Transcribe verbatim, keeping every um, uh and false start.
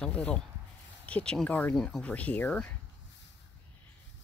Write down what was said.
A little kitchen garden over here.